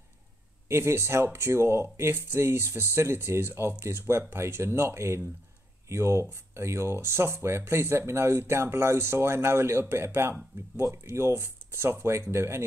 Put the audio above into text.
If it's helped you, or if these facilities of this web page are not in your software, please let me know down below so I know a little bit about what your software can do.